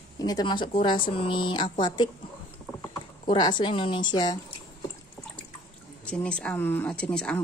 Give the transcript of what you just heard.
Ini termasuk kura semi akuatik, kura asli Indonesia, jenis Ambon.